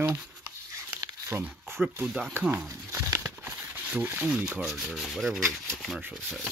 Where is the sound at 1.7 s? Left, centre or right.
Right.